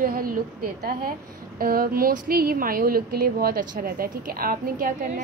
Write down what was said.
जो है लुक देता है। मोस्टली ये मायो लुक के लिए बहुत अच्छा रहता है, ठीक है। आपने क्या करना है?